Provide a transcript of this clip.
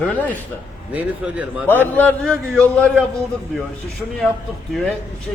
Söyle işte. Neyini söyleyelim abi? Bazılar diyor ki yollar yapıldı diyor. İşte şunu yaptık diyor. İşte.